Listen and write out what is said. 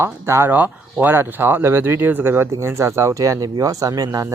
ဒါကတော့ဝါဒတစ်ထောင် level 3တရုတ်စကားပြောသင်ခန်းစာစာအုပ်ထဲကနေပြီးတော့စာမျက်နှာ။